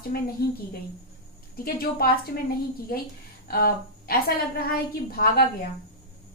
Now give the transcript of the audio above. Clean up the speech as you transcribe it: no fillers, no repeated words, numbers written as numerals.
में नहीं की गई, ठीक है, जो पास्ट में नहीं की गई, ऐसा लग रहा है कि भागा गया।